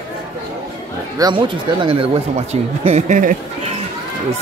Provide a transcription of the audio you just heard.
Vea muchos que andan en el hueso machín.